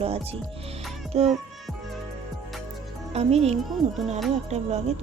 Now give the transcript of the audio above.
আছি। তো আমি রিঙ্কু, নতুন আরও একটা ব্লগে।